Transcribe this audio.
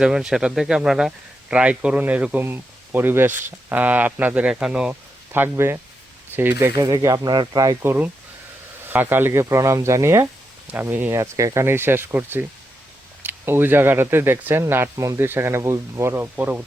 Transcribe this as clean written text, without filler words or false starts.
যাবেন সেটা দেখে আপনারা ট্রাই করুন। এরকম পরিবেশ আপনাদের এখানেও থাকবে, সেই দেখে দেখে আপনারা ট্রাই করুন। মা কালীকে প্রণাম জানিয়ে আমি আজকে এখানেই শেষ করছি। ওই জায়গাটাতে দেখছেন নাট মন্দির, সেখানে বড় পরবর্তী।